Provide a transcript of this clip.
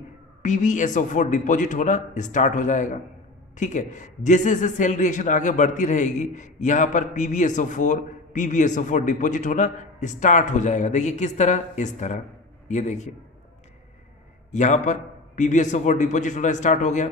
PbSO4 deposit होना start हो जाएगा। ठीक है, जैसे जैसे सेल रिएक्शन आगे बढ़ती रहेगी यहाँ पर PbSO4 deposit होना स्टार्ट हो जाएगा। देखिए किस तरह, इस तरह, ये देखिए यहाँ पर PbSO4 deposit होना स्टार्ट हो गया।